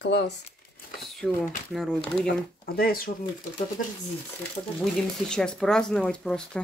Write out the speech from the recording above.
Класс. Все, народ, будем... А дай я шаурму. Да подождите, подождите. Будем сейчас праздновать просто.